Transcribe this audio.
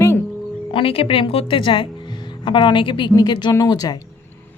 নেই। অনেকে প্রেম করতে যায়, আবার অনেকে পিকনিকের জন্যও যায়।